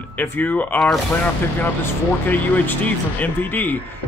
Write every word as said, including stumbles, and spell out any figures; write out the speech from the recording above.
If you are planning on picking up this four K U H D from M V D,